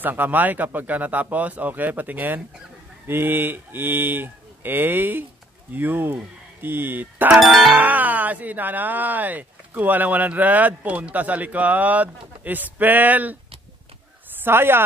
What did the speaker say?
Ang kamay kapag ka natapos. Okay, patingin. B-E-A-U-T. Tama! Si nanay. Kuha ng 100. Punta sa likod. Spell science.